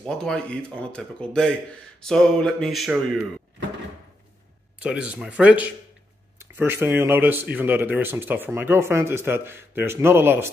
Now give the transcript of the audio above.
What do I eat on a typical day? So let me show you. So this is my fridge. First thing you'll notice, even though that there is some stuff from my girlfriend, is that there's not a lot of